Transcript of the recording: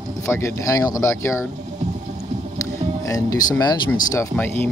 If I could hang out in the backyard and do some management stuff. My